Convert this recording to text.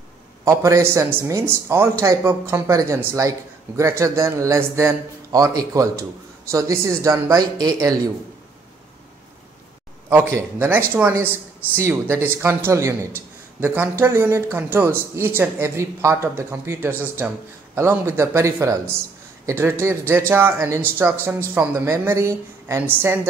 Operations means all type of comparisons like greater than, less than or equal to. So this is done by ALU. Okay, the next one is CU, that is control unit. The control unit controls each and every part of the computer system along with the peripherals. It retrieves data and instructions from the memory and sends